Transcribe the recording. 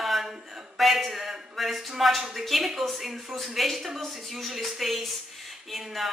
bad, when it's too much of the chemicals in fruits and vegetables, it usually stays in